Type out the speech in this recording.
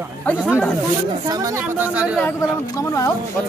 अहिले सामान्य आन्दोलन गरिरहेको बेलामा दमन भयो।